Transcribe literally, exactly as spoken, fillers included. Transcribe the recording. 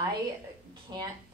I can't.